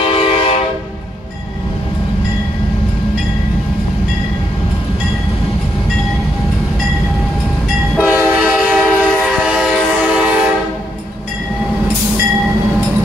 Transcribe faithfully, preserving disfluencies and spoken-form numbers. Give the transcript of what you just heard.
(no speech)